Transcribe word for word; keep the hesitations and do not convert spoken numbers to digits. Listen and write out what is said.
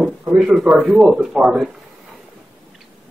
Commissioner Gargiulo's department.